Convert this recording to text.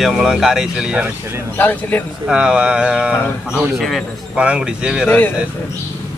அம்பலம், காரை செழியன், பனங்குடி சேவியர்.